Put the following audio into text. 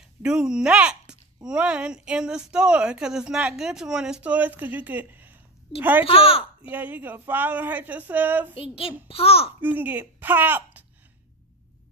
Do not run in the store, because it's not good to run in stores, because you could hurt your, yeah, you could fall and hurt yourself. You get popped. You can get popped.